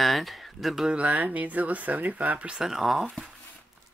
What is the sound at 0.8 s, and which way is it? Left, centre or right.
Speech, right.